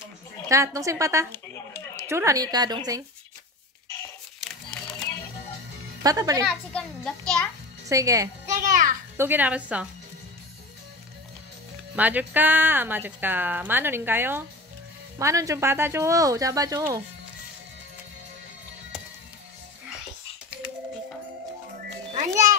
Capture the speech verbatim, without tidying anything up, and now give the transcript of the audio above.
자, 동생 받아. 주라니까, 동생. 받아, 빨리. 얘들아, 지금 몇 개야? 세 개. 세 개야. 두 개 남았어. 맞을까? 안 맞을까? 만 원인가요? 만 원 좀 받아줘. 잡아줘. 아니야.